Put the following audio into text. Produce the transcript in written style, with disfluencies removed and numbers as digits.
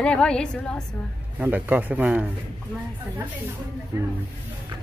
Nó đã có thế mà. Ừ.